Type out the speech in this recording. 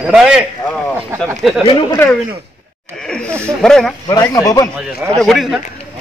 विनू कुठे आहे विनू? बरं आहे ना? बरं ऐक ना बबन, आता गोडीच ना.